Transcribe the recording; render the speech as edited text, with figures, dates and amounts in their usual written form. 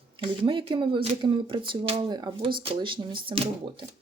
людьми, з якими ви працювали, або з колишнім місцем роботи.